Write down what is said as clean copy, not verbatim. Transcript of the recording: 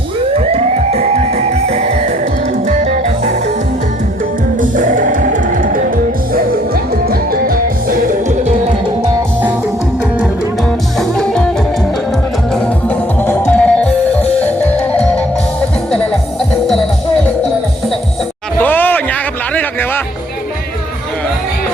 โอ้ยากับหลานนี่ครับไงวะ